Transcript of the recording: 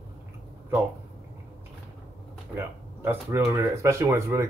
So, yeah, that's really, really, especially when it's really